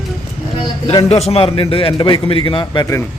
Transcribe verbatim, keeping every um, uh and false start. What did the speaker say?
ഇത് രണ്ട് വർഷം വാറണ്ടി ഉണ്ട്. എന്റെ ബൈക്കും ഇരിക്കുന്ന ബാറ്ററിയാണ്.